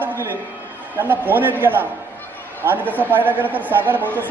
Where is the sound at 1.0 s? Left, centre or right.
Right.